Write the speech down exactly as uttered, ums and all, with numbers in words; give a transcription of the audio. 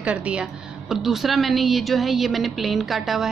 कर दिया। और दूसरा मैंने ये जो है ये मैंने प्लेन काटा हुआ है।